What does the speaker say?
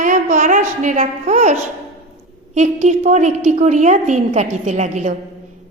বাড়াস নে রাক্ষস। একটির পর একটি করিয়া দিন কাটিতে লাগিল।